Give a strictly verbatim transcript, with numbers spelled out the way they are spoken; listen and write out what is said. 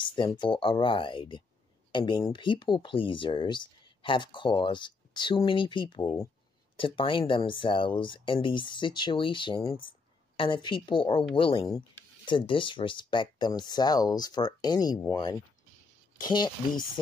Them for a ride. And being people pleasers have caused too many people to find themselves in these situations. And if people are willing to disrespect themselves for anyone, can't be seen.